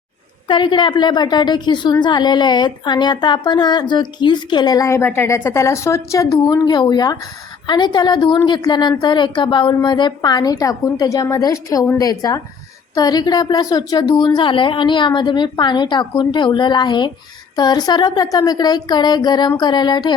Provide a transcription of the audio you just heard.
तर इकडे आपले बटाटे खिसून झालेले आहेत आणि आता आपण हा जो खीस केलेला आहे बटाट्याचा त्याला स्वच्छ धुवून घेऊया आणि त्याला धुवून घेतल्यानंतर एका बाउलमध्ये पाणी टाकून त्याच्यामध्येच ठेवून द्यायचा. तर इकडे आपला स्वच्छ धुवून झालं आहे आणि यामध्ये मी पाणी टाकून ठेवलेलं आहे. तर सर्वप्रथम इकडे एक कढई गरम करायला ठेव.